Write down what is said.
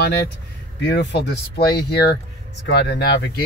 On it. Beautiful display here. It's got a navigation.